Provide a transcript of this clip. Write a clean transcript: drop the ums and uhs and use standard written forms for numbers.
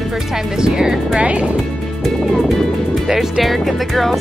The first time this year, right? Yeah. There's Derek and the girls.